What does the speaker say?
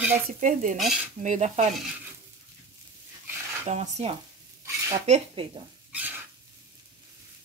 Vai se perder, né? No meio da farinha. Então, assim, ó. Tá perfeito, ó.